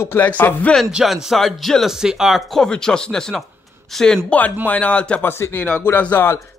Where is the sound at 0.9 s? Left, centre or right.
Centre.